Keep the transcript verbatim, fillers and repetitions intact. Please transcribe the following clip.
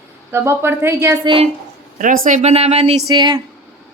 તો બપોર થઈ ગયા છે, રસોઈ બનાવવાની છે.